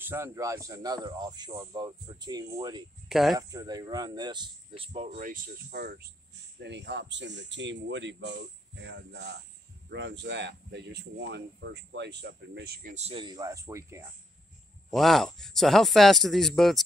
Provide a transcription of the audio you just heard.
Son drives another offshore boat for Team Woody. Okay. After they run this boat races first, then he hops in the Team Woody boat and runs that. They just won first place up in Michigan City last weekend. Wow. So how fast do these boats